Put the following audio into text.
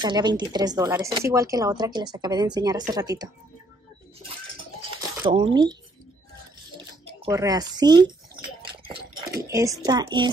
Sale a $23. Es igual que la otra que les acabé de enseñar hace ratito. Tommy. Corre así. Y esta es